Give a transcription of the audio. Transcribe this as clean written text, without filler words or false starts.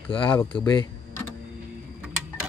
Cửa A và cửa B.